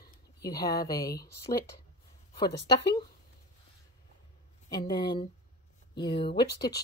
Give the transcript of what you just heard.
You have a slit for the stuffing, and then you whipstitch